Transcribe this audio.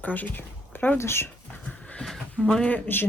Кажуть, правда ж? Ми жінки.